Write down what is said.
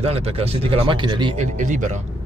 Pedale perché senti che la macchina è lì, è libera.